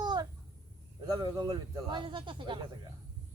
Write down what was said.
যাবে জঙ্গল ভিতরে। ওই যে যাইতেছে। গেছে গা।